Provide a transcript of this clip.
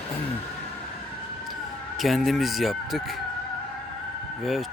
Kendimiz yaptık ve